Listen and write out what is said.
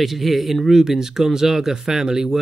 Here in Rubens' Gonzaga family.